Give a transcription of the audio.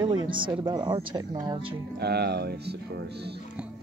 Aliens said about our technology. Oh, yes, of course.